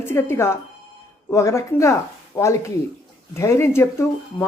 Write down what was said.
కలిసికట్టుగా ఒక రకంగా వాళ్ళకి ధైర్యం చెప్తూ.